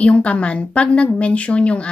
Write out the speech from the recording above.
Yung kaman, pag nag-mention yung